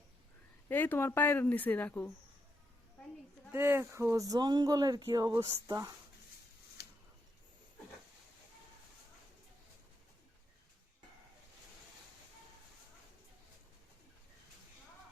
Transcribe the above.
এই তোমার পায়ের নিচে রাখো। দেখো জঙ্গলের কি অবস্থা।